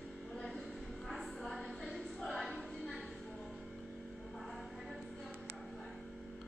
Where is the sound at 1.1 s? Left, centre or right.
Centre.